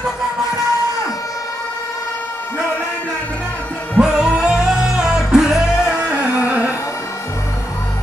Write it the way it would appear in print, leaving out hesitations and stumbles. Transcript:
Yo, Limelight, Oh, yeah.